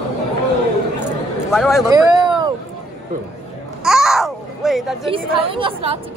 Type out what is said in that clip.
Why do I look? Ew. Ow! Wait, that didn't even. He's telling us not to.